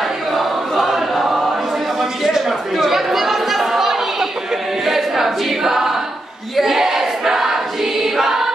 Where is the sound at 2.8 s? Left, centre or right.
Centre.